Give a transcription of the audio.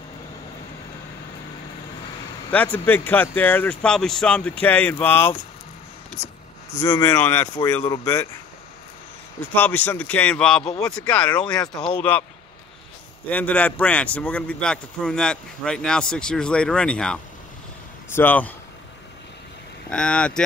That's a big cut there. There's probably some decay involved. Let's zoom in on that for you a little bit. There's probably some decay involved, but what's it got? It only has to hold up the end of that branch, and we're going to be back to prune that right now 6 years later anyhow. So,